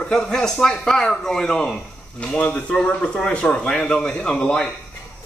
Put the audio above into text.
Because we had a slight fire going on, and one of the rubber throwing stars landed on the light.